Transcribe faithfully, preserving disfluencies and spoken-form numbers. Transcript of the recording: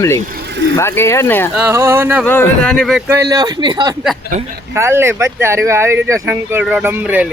બાકી છે ને હો ના ભાવ આની ભાઈ કઈ લેવાની આવતા. ખાલી પચાસ રૂપિયા. આવી રીતે સંકુલ રોડ, અમરેલી.